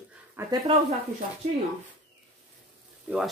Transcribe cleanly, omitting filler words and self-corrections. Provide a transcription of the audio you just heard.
Até pra usar com shortinho, ó. Eu acho.